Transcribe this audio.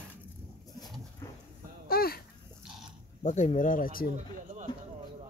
Mpaka imelala chini.